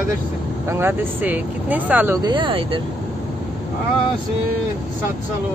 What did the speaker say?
बांग्लादेश से। कितने साल हो गया इधर? 7 साल।